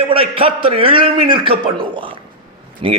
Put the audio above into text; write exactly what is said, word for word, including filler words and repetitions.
தேவனை கர்த்தர் எழும்பி நிற்க பண்ணுவார். நீங்க.